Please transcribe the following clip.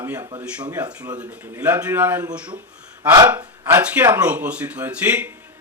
আমি আপনাদের সঙ্গে অ্যাস্ট্রোলজার ডক্টর নীলাদ্রি নারায়ণ বসু। আর আজকে আমরা উপস্থিত হয়েছি।